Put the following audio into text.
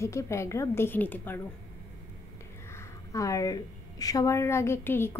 থেকে প্যারাগ্রাফ দেখে নিতে পারো। আর সবার আগে একটি।